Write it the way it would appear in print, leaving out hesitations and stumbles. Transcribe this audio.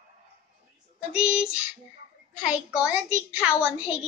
嗰啲係講一啲靠運氣嘅。